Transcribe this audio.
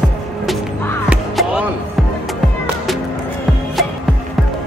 On.